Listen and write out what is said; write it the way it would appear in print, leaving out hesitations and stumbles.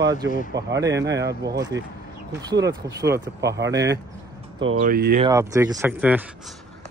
जो पहाड़े हैं ना यार, बहुत ही खूबसूरत खूबसूरत पहाड़े हैं। तो ये आप देख सकते हैं।